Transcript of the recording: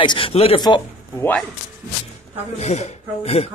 Looking for what? Talking about the pros and